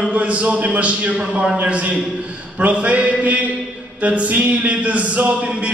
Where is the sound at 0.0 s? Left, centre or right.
Right.